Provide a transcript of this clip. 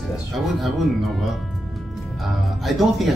I wouldn't know. Well, I don't think I